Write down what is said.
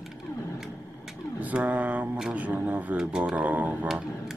Zamrożona wyborowa.